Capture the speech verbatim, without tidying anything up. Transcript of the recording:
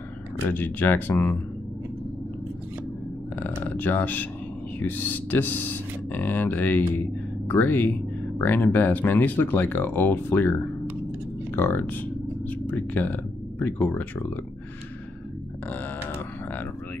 Reggie Jackson, uh, Josh Huestis, and a gray Brandon Bass. Man, these look like uh, old Fleer cards. It's pretty, uh, pretty cool retro look. Uh, I don't really.